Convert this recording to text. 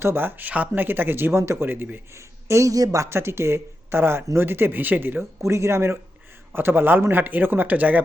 অথবা সাপ নাকি তাকে জীবন্ত করে দিবে। এই যে বাচ্চাটিকে তারা নদীতে ভেসে দিল, কুড়িগ্রামের অথবা লালমনিরহাট এরকম একটা জায়গায়।